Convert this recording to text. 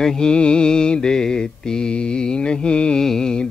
नहीं देती, नहीं।